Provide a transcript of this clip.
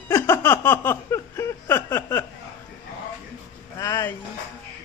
嗨。